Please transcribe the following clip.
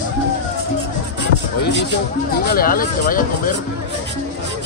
Oye, dice, dígale a Ale que vaya a comer.